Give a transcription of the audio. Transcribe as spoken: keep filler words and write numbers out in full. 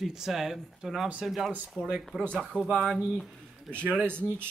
To nám sem dal spolek pro zachování železniční.